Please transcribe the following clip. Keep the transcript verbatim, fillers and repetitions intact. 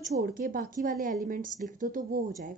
छोड़ के बाकी वाले एलिमेंट्स लिख दो तो वो हो जाएगा।